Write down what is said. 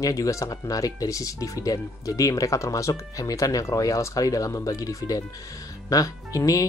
Juga sangat menarik dari sisi dividen. Jadi mereka termasuk emiten yang royal sekali dalam membagi dividen. Nah, ini